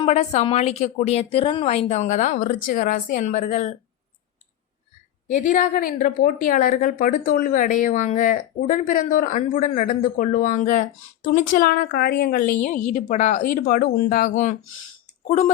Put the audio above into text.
திறம்பட சமாளிக்கக்கூடிய திறன் வாய்ந்தவங்க தான் விருச்சிக ராசி அன்பர்கள். எதிராக நின்ற போட்டியாளர்கள் படுதோல்வி அடைவாங்க. உடன் பிறந்தோர் அன்புடன் நடந்து கொள்ளுவாங்க. துணிச்சலான காரியங்கள்லையும் ஈடுபாடு உண்டாகும். குடும்ப.